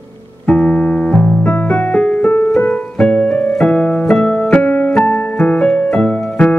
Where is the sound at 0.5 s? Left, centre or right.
Centre.